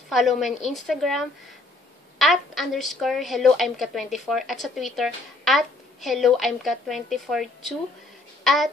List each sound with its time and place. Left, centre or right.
0.1 s a woman's voice: centre